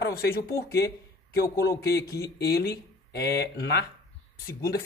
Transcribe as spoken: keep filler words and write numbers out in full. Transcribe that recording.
Para vocês o porquê que eu coloquei aqui ele é, na segunda.